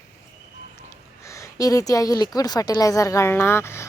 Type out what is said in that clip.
ಈ ರೀತಿಯಾಗಿ ಲಿಕ್ವಿಡ್ ಫರ್ಟಿಲೈಸರ್ಗಳನ್ನ.